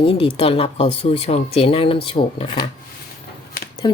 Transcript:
ยินดีต้อนรับเข้าสู่ช่องเจนางนำโชคนะคะ